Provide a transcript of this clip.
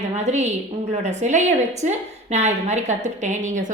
இந்த மாதிரி உங்களோட சிலையை வச்சு நான் இது மாதிரி கற்றுக்கிட்டேன், நீங்கள்.